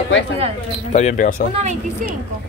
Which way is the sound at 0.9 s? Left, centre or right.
Left.